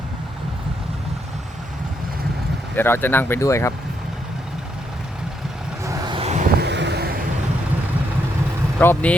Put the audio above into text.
เดี๋ยวเราจะนั่งไปด้วยครับ รอบนี้